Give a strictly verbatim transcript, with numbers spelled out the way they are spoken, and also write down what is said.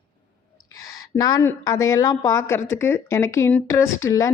நான் அதையெல்லாம் பார்க்கறதுக்கு எனக்கு இன்ட்ரெஸ்ட் இல்லை.